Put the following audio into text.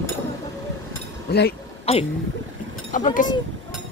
Walay, ay. Abang kasi.